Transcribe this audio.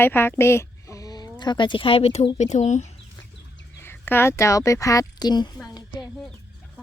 ายผักเด้ โอ้ เขาก็สิขายเป็นถุงเป็นถุง เขาจะเอาไปผัดกิน หมากนี่แก่แฮง